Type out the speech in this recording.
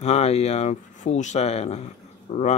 Hai Fuse này.